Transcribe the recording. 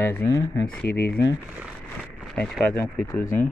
Um sirizinho. Pra gente fazer um fritozinho.